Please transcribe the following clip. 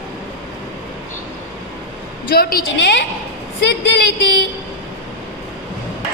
જોટીને સિદ્ધિ લીધી.